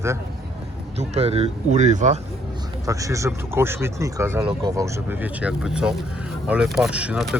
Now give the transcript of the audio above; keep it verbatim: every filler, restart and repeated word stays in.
Dupę urywa. Tak się, żebym tu koło śmietnika zalogował, żeby wiecie jakby co. Ale patrzcie na tego.